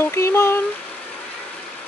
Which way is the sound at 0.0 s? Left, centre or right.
Left.